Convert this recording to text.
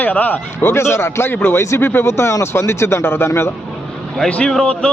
కదా. Okay sir, అట్లాగే ఇప్పుడు వైసీపీ ప్రభుత్వం ఏమైనా స్పందించిద్ది అంటారా దాని మీద? వైసీపీ ప్రభుత్వం.